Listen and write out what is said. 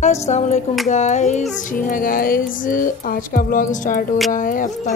अस्सलाम वालेकुम गाइस। जी हाँ गाइस, आज का व्लॉग स्टार्ट हो रहा है।